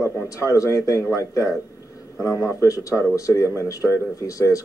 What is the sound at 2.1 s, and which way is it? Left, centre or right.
Speech, centre.